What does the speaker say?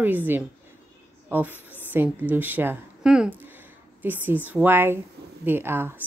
Tourism of St. Lucia. This is why they are.